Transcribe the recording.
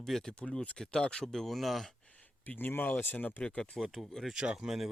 Робити по-людськи так, щоб вона піднімалася, наприклад, от рычаг в мене.